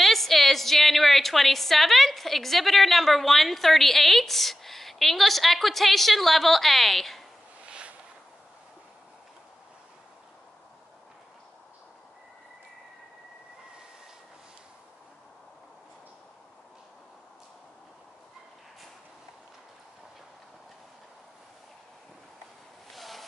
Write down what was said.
This is January 27th, exhibitor number 138, English Equitation Level A.